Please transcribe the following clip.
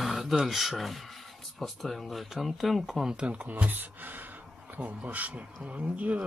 Дальше поставим, давайте антенку. Антенку у нас по башне командира.